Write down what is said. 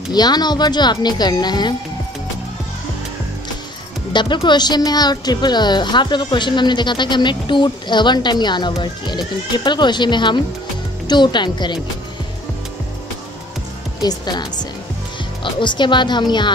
Yarn over जो आपने करना है डबल क्रोशे में और triple half double crochet में हमने देखा था कि हमने 1 time yarn over किया, लेकिन ट्रिपल क्रोशे में हम 2 टाइम करेंगे इस तरह से। और उसके बाद हम यहाँ।